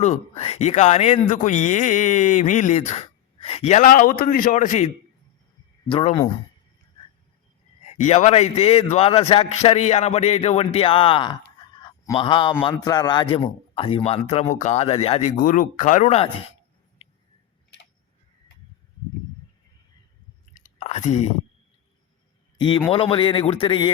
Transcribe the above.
ఇక అనేందుకు ఏమీ లేదు. ఎలా అవుతుంది షోడశి దృఢము? ఎవరైతే ద్వాదశాక్షరి అనబడేటువంటి ఆ మహామంత్ర రాజము, అది మంత్రము కాదది, అది గురు కరుణ. అది ఈ మూలము లేని గుర్తిరిగి.